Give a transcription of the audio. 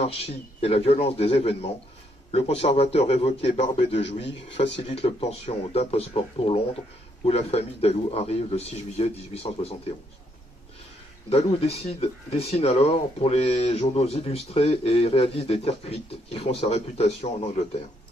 Monarchie et la violence des événements, le conservateur révoqué Barbet de Jouy facilite l'obtention d'un passeport pour Londres, où la famille Dalou arrive le 6 juillet 1871. Dalou dessine alors pour les journaux illustrés et réalise des terres cuites qui font sa réputation en Angleterre.